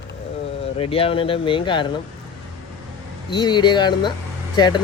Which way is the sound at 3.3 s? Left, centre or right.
Centre.